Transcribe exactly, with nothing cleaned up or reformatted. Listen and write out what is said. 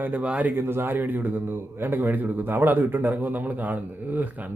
അവന്റെ ഭാര്യയ്ക്ക് എന്തോ സാരി മേടിച്ചു കൊടുക്കുന്നു, വേണ്ടൊക്കെ മേടിച്ചു കൊടുക്കുന്നു. അവളത് ഇട്ടുകൊണ്ട് ഇറങ്ങുമ്പോൾ നമ്മൾ കാണുന്നു. ഏഹ്, കണ്ട്.